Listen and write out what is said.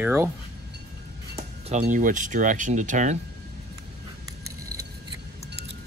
Arrow telling you which direction to turn.